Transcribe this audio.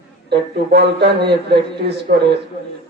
একটু বলটা নিয়ে প্র্যাকটিস করে।